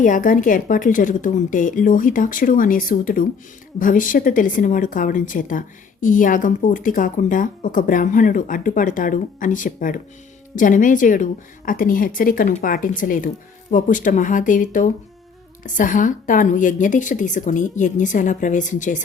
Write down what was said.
యాగానికి ఏర్పాట్లు జరుగుతూ ఉంటే లోహితాక్షుడు అనే సూతుడు భవిష్యత్తు తెలిసినవాడు కావడం చేత ఈ యాగం పూర్తి కాకుండా ఒక బ్రాహ్మణుడు అడ్డుపడతాడు అని చెప్పాడు. జనమేజయుడు అతని హెచ్చరికను పాటించలేదు. వపుష్ట మహాదేవితో సహా తాను యజ్ఞదీక్ష తీసుకుని యజ్ఞశాల ప్రవేశం చేశాడు.